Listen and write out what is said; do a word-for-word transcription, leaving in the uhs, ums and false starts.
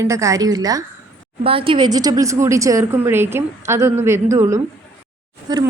കാര്യമില്ല. ബാക്കി വെജിറ്റബിൾസ് കൂടി ചേർക്കുമ്പോഴേക്കും അതൊന്ന് വെന്തോളും. ഒരു.